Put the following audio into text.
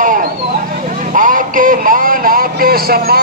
आपके मान, आपके सम्मान।